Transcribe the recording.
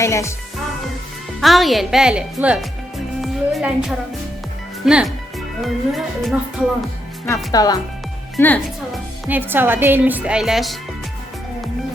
Əyləş. Ağ yel, bəli. L. L. Lənkəran. N. N. Naftalan. Naftalan. N. Neftçala. Neftçala deyilmişdi. Əyləş.